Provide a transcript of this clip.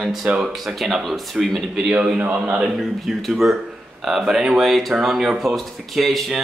And so, because I can't upload a 3-minute video, you know, I'm not a noob YouTuber. But anyway, turn on your postification.